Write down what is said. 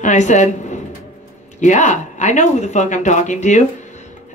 And I said, yeah, I know who the fuck I'm talking to.